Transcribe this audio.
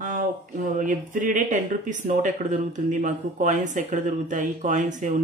Everyday 10 rupees note ఎక్కడ దొరుకుతుంది మాకు, కాయిన్స్ ఎక్కడ దొరుకుతాయి, కాయిన్స్.